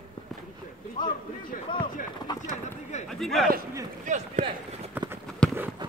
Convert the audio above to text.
Встречай, встречай, встречай, встречай, напрягай. Один. Идешь, вперед.